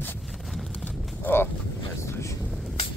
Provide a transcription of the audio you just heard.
O, jest coś.